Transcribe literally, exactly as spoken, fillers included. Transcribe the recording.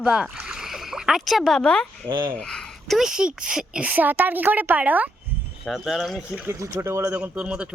বাবা, আচ্ছা বাবা, হ্যাঁ। তুমি শিখ- সাঁতার কি করে পারো? সাঁতার আমি শিখেছি ছোটবেলা, যখন তোর মতো।